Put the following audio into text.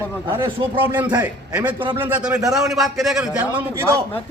અરે, શું પ્રોબ્લેમ થાય? એમ જ પ્રોબ્લેમ થાય. તમે ડરાવવાની વાત કર્યા કરે, જેલમાં મૂકી દો.